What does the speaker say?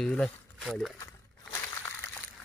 เลย ค่อยเลี้ยง